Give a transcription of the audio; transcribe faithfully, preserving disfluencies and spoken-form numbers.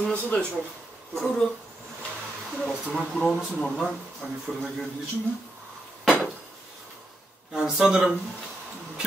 Pastırması da çok kuru. Kuru. Pastırmanın kuru olması normal. Hani fırına girdiği için mi? Yani sanırım.